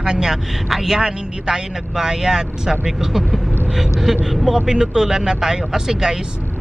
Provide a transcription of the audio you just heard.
Kanya, ayan, hindi tayo nagbayad, sabi ko. Mukhang pinutulan na tayo. Kasi guys,